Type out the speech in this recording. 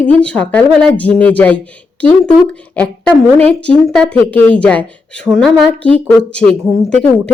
দিন সকালবেলা জিমে যাই, কিন্তু একটা মনে চিন্তা থেকেই যায়, সোনামা কি করছে, ঘুম থেকে উঠে।